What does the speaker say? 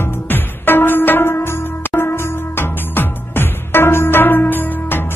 (no speech)